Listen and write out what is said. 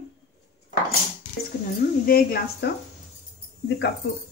వేసుకున్నాను ఇదే గ్లాస్తో. ఇది కప్పు.